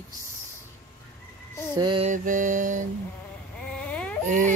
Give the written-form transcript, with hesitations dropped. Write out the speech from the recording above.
7, 8.